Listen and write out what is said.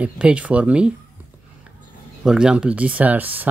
A page for me. For example, these are